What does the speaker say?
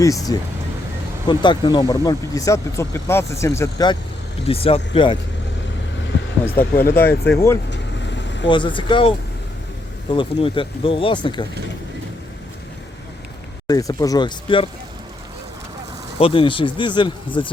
200. Контактний номер 050 515 75 55. Ось так виглядає цей гольф. Кого зацікавив, телефонуйте до власника. Це Peugeot Expert. 1,6 дизель за